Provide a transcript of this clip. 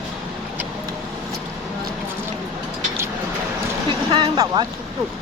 พริกแห้งแบบว่าจุกๆ